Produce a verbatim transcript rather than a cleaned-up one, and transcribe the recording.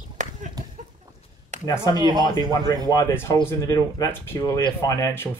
Now, some of you might be wondering why there's holes in the middle. That's purely a financial